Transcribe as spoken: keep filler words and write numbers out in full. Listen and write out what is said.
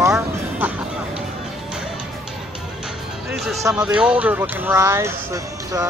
These are some of the older looking rides that uh,